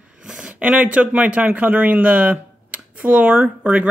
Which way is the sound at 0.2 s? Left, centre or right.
Centre.